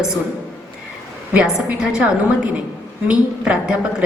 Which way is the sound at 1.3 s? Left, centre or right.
Centre.